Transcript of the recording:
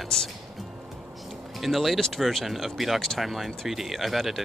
In the latest version of beedocs Timeline 3D, I've added a